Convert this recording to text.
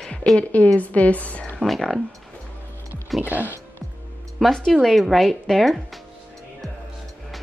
It is this, oh my god, Mika. Must you lay right there?